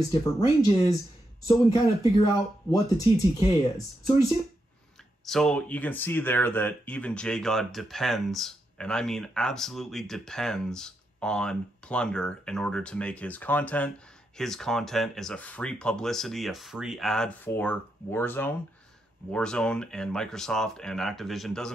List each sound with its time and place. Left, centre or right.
0.1 s speech: centre
5.2 s speech: centre